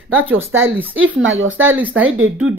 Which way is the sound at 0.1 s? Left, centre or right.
Centre.